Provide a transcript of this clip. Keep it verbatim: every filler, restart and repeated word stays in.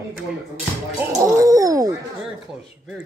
Oh! Very close. Very.